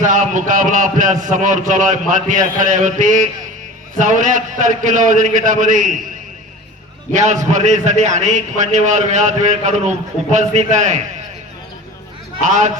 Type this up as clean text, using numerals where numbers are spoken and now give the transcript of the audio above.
मुकाबला आपल्या समोर चालू आहे माती आखाड्यावरती 74 किलो वजन गटामध्ये. या स्पर्धेसाठी अनेक मान्यवर वेळात वेळ काढून उपस्थित आहे. आज.